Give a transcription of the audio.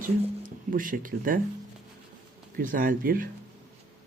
Bu şekilde güzel bir.